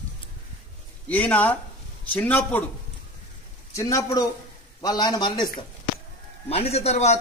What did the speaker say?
ఈయన చిన్నప్పుడు వాళ్ళ ఆయన మరణిస్తారు. మరణించిన తర్వాత.